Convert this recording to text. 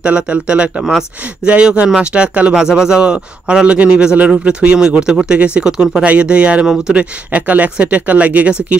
তেলা তেল তেলা একটা মাছ। যাই হোক, আর মাছটা এককালে ভাজা ভাজা হওয়ার লগে নিবে জালের উপরে থুইয়ে মুই ঘুরতে পড়তে গেছি। কতক্ষণ পর আইয়ে দেয় আরে মামুতুরে এককাল এক সাইডে এককাল লাগিয়ে গেছে, কি।